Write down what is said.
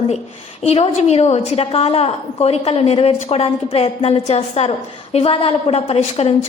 ఈరోజు మీరు చిరకాల కోరికలు నెరవేర్చుకోవడానికి ప్రయత్నాలు చేస్తారు. వివాదాలు కూడా పరిష్కరించు.